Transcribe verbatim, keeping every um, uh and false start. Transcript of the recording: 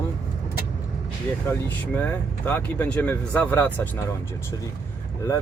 Jechaliśmy, tak, i będziemy zawracać na rondzie, czyli lewy.